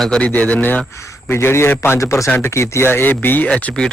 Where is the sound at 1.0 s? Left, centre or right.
Left.